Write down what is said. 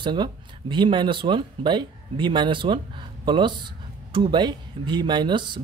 V minus 1 by V minus 1 plus 2 by V minus।